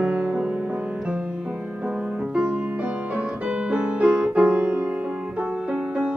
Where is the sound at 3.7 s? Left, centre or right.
Centre.